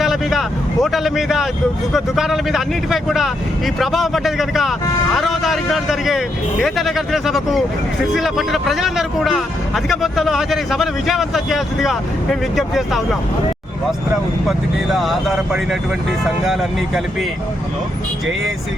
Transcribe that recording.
మీద, హోటళ్ళ మీద, దుకాణాల మీద అన్నింటిపై కూడా ఈ ప్రభావం పడ్డది కనుక 6వ తారీఖు నాడు జరిగే నేతన్న గర్జన సభకు సిరిసిల్ల పట్టణ ప్రజలందరూ కూడా అధిక మొత్తంలో హాజరై సభను విజయవంతం చేయాల్సిందిగా మేము విజ్ఞప్తి చేస్తా ఉన్నాం. వస్త్ర ఉత్పత్తి మీద ఆధారపడినటువంటి సంఘాలన్నీ కలిపి జేఏసీ.